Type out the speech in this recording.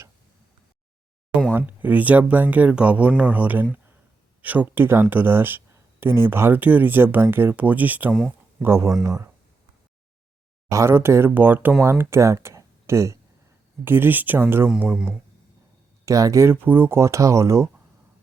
বর্তমান রিজার্ভ ব্যাংকের গভর্নর হলেন শক্তিকান্ত দাস। তিনি ভারতীয় রিজার্ভ ব্যাংকের 25তম গভর্নর। ভারতের বর্তমান ক্যাগ কে? গিরিশচন্দ্র মুর্মু। ক্যাগের পুরো কথা হলো।